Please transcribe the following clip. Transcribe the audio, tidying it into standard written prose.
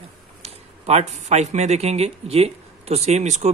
Part 5 में देखेंगे ये तो सेम इसको।